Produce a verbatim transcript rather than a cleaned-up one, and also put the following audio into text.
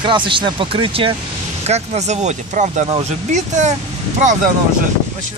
Красочное покрытие, как на заводе. Правда, она уже битая, правда, она уже начинает.